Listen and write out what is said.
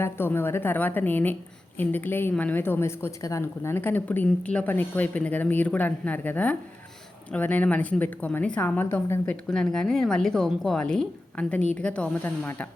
తోమేవారు. తర్వాత నేనే ఎందుకులే మనమే తోమేసుకోవచ్చు కదా అనుకున్నాను. కానీ ఇప్పుడు ఇంట్లో పని ఎక్కువైపోయింది కదా, మీరు కూడా అంటున్నారు కదా ఎవరినైనా మనిషిని పెట్టుకోమని. సామాన్లు తోమడానికి పెట్టుకున్నాను కానీ నేను మళ్ళీ తోముకోవాలి, అంత నీట్గా తోమతనమాట.